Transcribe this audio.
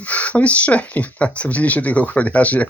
No i strzelił. Tak, widzieliśmy tych ochroniarzy, jak